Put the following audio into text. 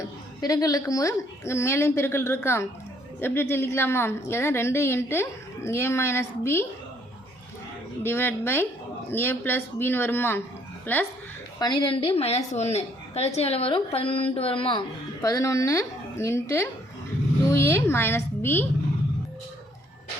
பெருக்கல் இருக்கும்போது இங்க மேலேயும் பெருக்கல் இருக்கா? எப்படி எழுதிக்கலாமா? இதுதான் ரெண்டு into a minus b divide by a plus பின்னு வருமா? ப்ளஸ் 12 மைனஸ் 1 கழிச்சா எவ்வளோ வரும்? 11 வருமா? 11 into two a minus b.